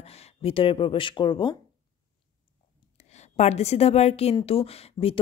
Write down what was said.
ভিতরে প্রবেশ করব। পারদেশি ধাবার কিন্তু ভিতর।